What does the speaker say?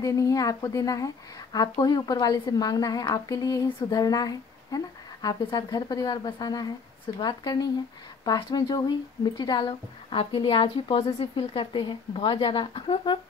देनी है, आपको देना है, आपको ही ऊपर वाले से मांगना है, आपके लिए ही सुधरना है, है ना। आपके साथ घर परिवार बसाना है, शुरुआत करनी है। पास्ट में जो हुई मिट्टी डालो, आपके लिए आज भी पॉजिटिव फील करते हैं बहुत ज़्यादा।